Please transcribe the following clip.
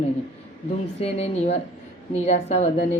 નહીં. ધૂમસેને નિરાશાવદને.